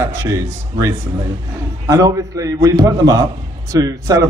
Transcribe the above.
Statues recently, and obviously we put them up to celebrate.